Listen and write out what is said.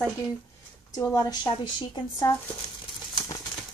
I do a lot of shabby chic and stuff.